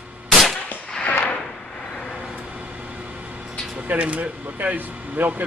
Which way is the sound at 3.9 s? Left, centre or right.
Right.